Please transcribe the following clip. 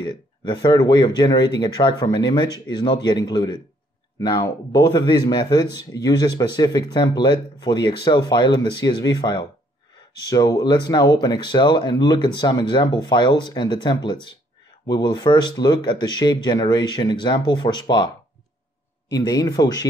The third way of generating a track from an image is not yet included. Now, both of these methods use a specific template for the Excel file and the CSV file. So let's now open Excel and look at some example files and the templates. We will first look at the shape generation example for spa. In the info sheet,